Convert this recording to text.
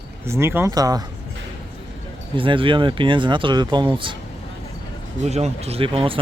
Znikąd, a nie znajdujemy pieniędzy na to, żeby pomóc ludziom, którzy tej pomocy.